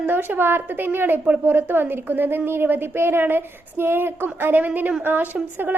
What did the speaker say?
സന്തോഷ വാർത്ത തന്നെയാണ് ഇപ്പോൾ പുറത്തു വന്നിരിക്കുന്നത്. നിരവധി പേരാണ് സ്നേഹക്കും അരവിന്ദിനും ആശംസകൾ.